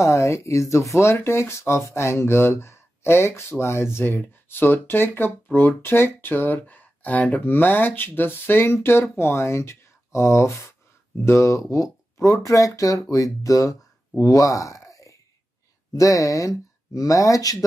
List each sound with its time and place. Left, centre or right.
0.0 s speech: left